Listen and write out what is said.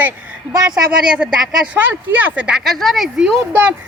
বাসা বাড়ি আছে। ঢাকা শহর কি আছে? ঢাকা শহরে জি উদ্যান।